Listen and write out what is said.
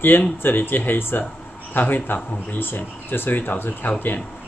电这里接黑色，它会很危险，就是会导致跳电。